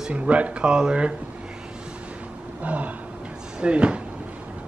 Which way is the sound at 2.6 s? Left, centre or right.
Right.